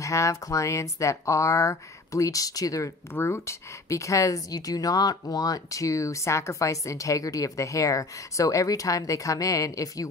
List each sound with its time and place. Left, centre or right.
0.0 s a woman's voice: left
3.2 s a woman's voice: left